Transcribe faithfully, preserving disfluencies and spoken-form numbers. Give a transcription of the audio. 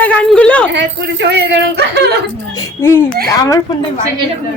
গানগুলো। হ্যাঁ, করে সবাই এরকম। আমার ফোনটা।